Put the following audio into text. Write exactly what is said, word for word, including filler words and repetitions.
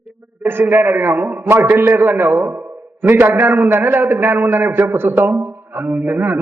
తెలిసిందే అని అడిగినాము, మాకు తెలియలేదు అన్నావు. నీకు అజ్ఞానం ఉందనే లేకపోతే జ్ఞానం ఉందని చెప్పు చూస్తాం.